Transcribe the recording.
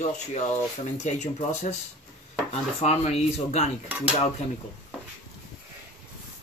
Industrial fermentation process, and the farmer is organic without chemical.